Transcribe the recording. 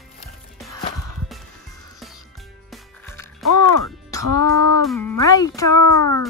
Automator.